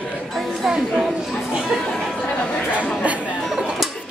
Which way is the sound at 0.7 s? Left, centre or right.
Centre.